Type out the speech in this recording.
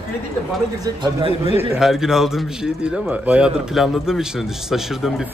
Değil de bana girecek. Ha bir de her gün aldığım bir şey değil ama bayağıdır planladığım için hani şaşırdığım bir